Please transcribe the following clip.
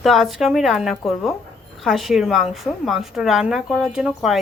তো আজকে আমি রান্না করব খাসির মাংস। মাংসটা রান্না করার জন্য কড়াই।